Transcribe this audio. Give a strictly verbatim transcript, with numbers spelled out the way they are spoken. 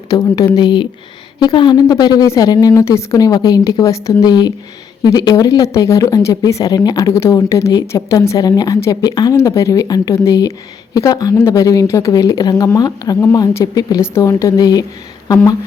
చెప్తూ ఉంటుంది. ఇక ఆనంద భైరవి శరణ్యను తీసుకుని ఒక ఇంటికి వస్తుంది. ఇది ఎవరిల్లు అత్తయ్య గారు అని చెప్పి శరణ్య అడుగుతూ ఉంటుంది. చెప్తాను శరణ్య అని చెప్పి ఆనంద భైరవి అంటుంది. ఇక ఆనంద భైరవి ఇంట్లోకి వెళ్ళి రంగమ్మ రంగమ్మ అని చెప్పి పిలుస్తూ ఉంటుంది. అమ్మ.